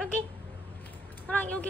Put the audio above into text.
여기. 사랑 여기.